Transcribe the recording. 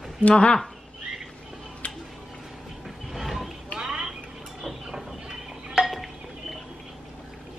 Ngon ha.